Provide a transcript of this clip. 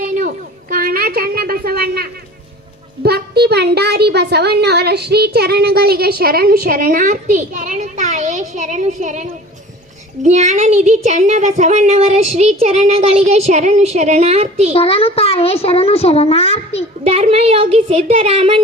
ಕಾಣ ಚನ್ನ ಬಸವಣ್ಣ. ಭಕ್ತಿ ಭಂಡಾರಿ ಬಸವಣ್ಣವರ ಶ್ರೀ ಚರಣಗಳಿಗೆ ಶರಣು ಶರಣಾರ್ಥಿ. ಶರಣು ತಾಯೇ, ಶರಣು ಶರಣು. ಜ್ಞಾನನಿಧಿ ಚನ್ನ ಬಸವಣ್ಣವರ ಶ್ರೀ ಚರಣಗಳಿಗೆ ಶರಣು ಶರಣಾರ್ಥಿ. ಶರಣು ತಾಯೇ, ಶರಣು ಶರಣಾರ್ಥಿ. ಧರ್ಮಯೋಗಿ ಸಿದ್ದರಾಮಣ್ಣ.